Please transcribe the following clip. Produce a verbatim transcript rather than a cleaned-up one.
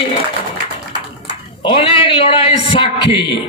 অনেক লড়াই সাক্ষী।